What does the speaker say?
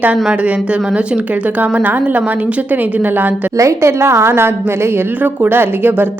On ಮಾಡಿದೆ ಅಂತ ಮನೋಜನ್ ಕೇಳಿದಾಗ, ಅಮ್ಮ ನಾನಲ್ಲಮ್ಮ, ನಿನ್ ಜೊತೆ ಇದೀನಲ್ಲ ಅಂತ. ಲೈಟ್ ಎಲ್ಲ ಆನ್ ಆದ್ಮೇಲೆ ಎಲ್ಲರೂ ಕೂಡ ಅಲ್ಲಿಗೆ ಬರ್ತಾರೆ.